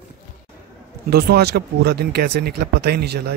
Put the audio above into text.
दोस्तों आज का पूरा दिन कैसे निकला पता ही नहीं चला।